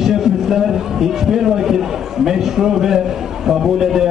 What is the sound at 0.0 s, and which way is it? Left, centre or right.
A man's voice, centre.